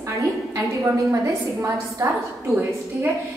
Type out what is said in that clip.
आणि अँटीबॉन्डिंगमध्ये sigma star 2s. ठीक आहे.